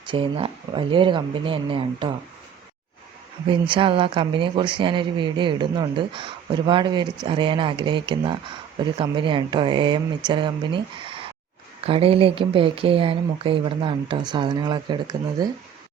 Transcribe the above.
ചെയ്യുന്ന വലിയൊരു കമ്പനി തന്നെയാണ് കേട്ടോ. അപ്പോൾ ഇൻഷാ അള്ളാ കമ്പനിയെക്കുറിച്ച് ഞാനൊരു വീഡിയോ ഇടുന്നുണ്ട്. ഒരുപാട് പേര് അറിയാൻ ആഗ്രഹിക്കുന്ന ഒരു കമ്പനിയാണ് കേട്ടോ AM mixture company. കടയിലേക്കും pack ചെയ്യാനും ഒക്കെ ഇവിടെ നിന്നാണ് കേട്ടോ സാധനങ്ങളൊക്കെ എടുക്കുന്നത്.